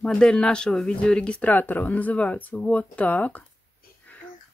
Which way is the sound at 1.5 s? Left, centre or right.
Left.